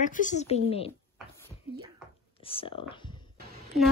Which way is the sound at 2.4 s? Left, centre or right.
Centre.